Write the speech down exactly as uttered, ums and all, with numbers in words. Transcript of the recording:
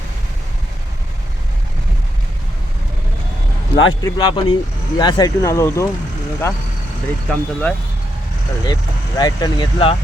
Last ट्रिपला आपण या साईडून आलो होतो. हे बघा, ब्रिज काम चालू आहे. तर left right turn घेतला.